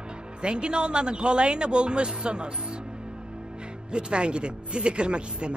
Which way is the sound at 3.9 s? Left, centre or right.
Right.